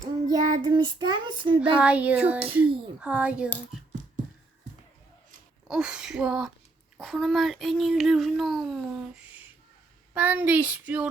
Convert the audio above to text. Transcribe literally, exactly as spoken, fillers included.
Yardım ister misin? Ben Hayır. çok iyiyim. Hayır. Of ya. Karamel en iyilerini almış. Ben de istiyorum.